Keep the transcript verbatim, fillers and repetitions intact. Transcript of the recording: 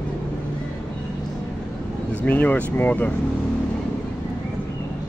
Изменилась мода.